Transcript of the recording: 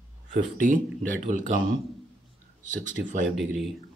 50, that will come 65 degree.